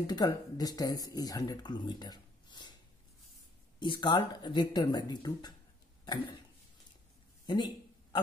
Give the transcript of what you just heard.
Vertical distance is 100 kilometer is called Richter magnitude ML। यानी।